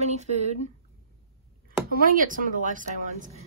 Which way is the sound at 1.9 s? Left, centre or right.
Right.